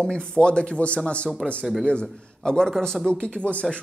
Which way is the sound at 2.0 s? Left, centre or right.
Centre.